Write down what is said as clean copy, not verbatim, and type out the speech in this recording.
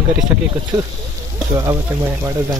गरिसकेको छु। सो अब चाहिँ म यहाँबाट जान्छु।